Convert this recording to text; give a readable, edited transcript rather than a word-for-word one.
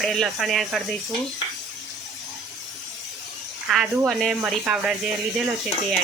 આપણે લસણ એડ કરી દઈશું. આદુ અને મરી પાવડર જે લીધેલો છે તે.